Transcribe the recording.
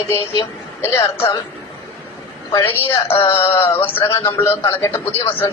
ദേഹ്യം. ഇതിന്റെ അർത്ഥം പഴകിയ വസ്ത്രങ്ങൾ നമ്മൾ കളഞ്ഞിട്ട് പുതിയ വസ്ത്രം.